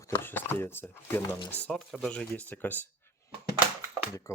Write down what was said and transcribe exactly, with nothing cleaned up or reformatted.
Хто ще стається? Пенна насадка даже є якась, яка.